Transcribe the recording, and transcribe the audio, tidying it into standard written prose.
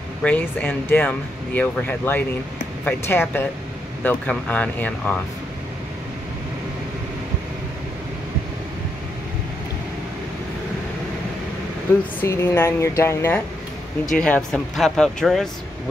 Raise and dim the overhead lighting. If I tap it, they'll come on and off. Booth seating on your dinette. You do have some pop-out drawers.